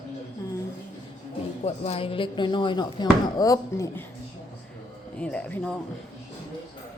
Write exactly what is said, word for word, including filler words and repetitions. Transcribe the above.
อ่า มีขวดไวน์เล็กน้อยๆเนาะพี่น้องเนาะเอิบนี่ นี่แหละพี่น้อง